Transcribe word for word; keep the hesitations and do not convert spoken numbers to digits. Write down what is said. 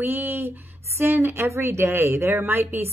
We sin every day. There might be